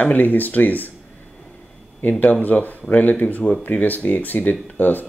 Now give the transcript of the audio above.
Family histories in terms of relatives who have previously exceeded a